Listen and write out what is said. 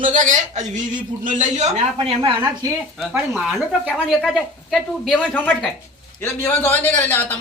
નો છે કે આજે 20 20 ફૂટ નો લઈ લ્યો. ના, પણ એમાં અનાજ છે. હા. પણ માનો તો કહેવાનું એક જ કે તું બે સમજ કર. એટલે બે વાન સવાય નહીં કરે એટલે હવે.